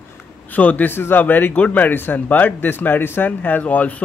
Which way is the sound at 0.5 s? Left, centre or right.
Left.